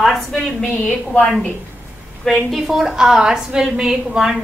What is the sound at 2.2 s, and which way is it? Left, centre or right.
A woman's voice, centre.